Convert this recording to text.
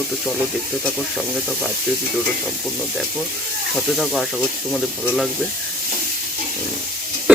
তো চলো দেখতে থাকো, সঙ্গে থাকো, আজকের ভিডিওটা সম্পূর্ণ দেখো, সাথে থাকো, আশা করছি তোমাদের ভালো লাগবে।